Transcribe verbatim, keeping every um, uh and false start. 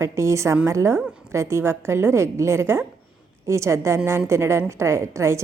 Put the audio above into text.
కాబట్టి ఈ సమ్మర్లో ప్రతి ఒక్కళ్ళు రెగ్యులర్గా ఈ చద్దన్నాన్ని తినడానికి ట్రై ట్రై.